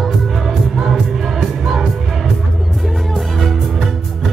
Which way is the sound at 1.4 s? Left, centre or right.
Centre.